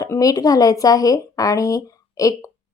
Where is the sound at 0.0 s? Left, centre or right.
Left.